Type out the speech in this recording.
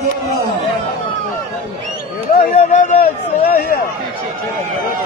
Jahja, nadaj se, Jahja!